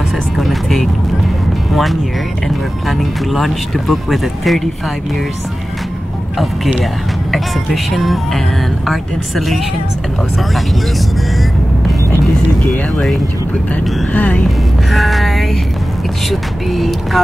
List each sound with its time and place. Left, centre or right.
0.4 s music: centre
1.7 s speech: centre
6.3 s speech: centre
14.1 s speech: left
14.9 s speech: centre